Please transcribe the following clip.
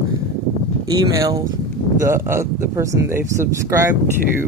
email the person they've subscribed to.